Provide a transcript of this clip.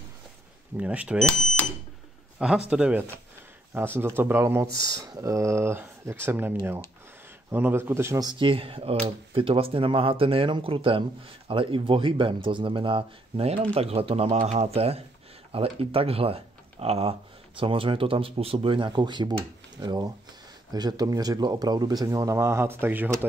Mě neštvi. Aha, 109. Já jsem za to bral moc, jak jsem neměl. Ono ve skutečnosti, vy to vlastně namáháte nejenom krutem, ale i vohybem. To znamená, nejenom takhle to namáháte, ale i takhle. A samozřejmě to tam způsobuje nějakou chybu. Jo? Takže to měřidlo opravdu by se mělo namáhat, takže ho tady